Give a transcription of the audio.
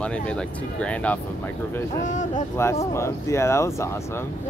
Money, made like 2 grand off of Microvision last month. Yeah, that was awesome.